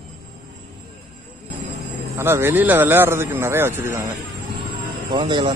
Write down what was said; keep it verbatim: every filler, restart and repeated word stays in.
ஆனால் வெளியில் விளையாடுறதுக்கு நிறைய வச்சுருக்காங்க குழந்தைகள்.